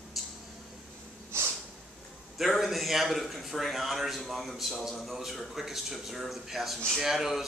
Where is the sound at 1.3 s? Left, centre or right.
Right.